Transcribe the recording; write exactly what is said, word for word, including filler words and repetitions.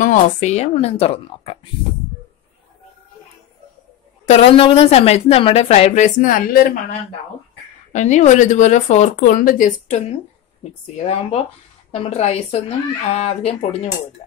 Of ചെയ്യാം. ഒന്ന് തുറന്ന് നോക്കാം. തുറന്ന് നോക്കുന്ന സമയത്ത് നമ്മുടെ ഫ്രൈഡ് റൈസിന് നല്ലൊരു മണം ഉണ്ടാവും. ഇനി ഒരു ഇതുപോലെ ഫോർക്ക് കൊണ്ട് ജസ്റ്റ് ഒന്ന് മിക്സ് ചെയ്യുക. അതാകുമ്പോൾ നമ്മുടെ റൈസൊന്നും അധികം പൊടിഞ്ഞു പോവില്ല.